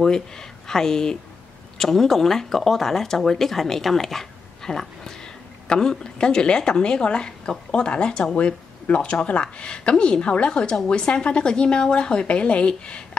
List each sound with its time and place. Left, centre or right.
0.0 s speech: centre